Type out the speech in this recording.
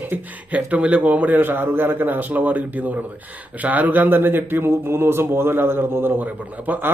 ഏറ്റവും വലിയ കോമഡിയാണ് ഷാറുഖ് ഖാനൊക്കെ നാഷണൽ അവാർഡ് കിട്ടിയെന്ന് പറയുന്നത്. ഷാറുഖ് ഖാൻ തന്നെ ഞെട്ടി 3 ദിവസം ബോധമില്ലാതെ കിടന്നു എന്നാണ് പറയപ്പെടുന്നത്. അപ്പൊ ആ